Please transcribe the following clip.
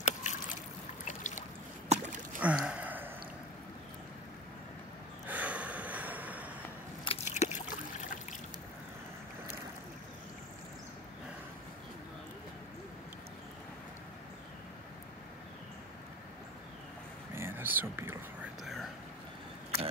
Man, that's so beautiful right there.